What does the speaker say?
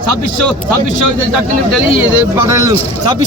2600, 2600। 26।